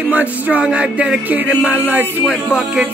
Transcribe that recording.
Months strong, I've dedicated my life sweat bucket.